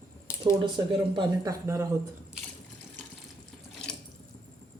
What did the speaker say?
थोडंसं गरम पाणी टाकणार आहोत.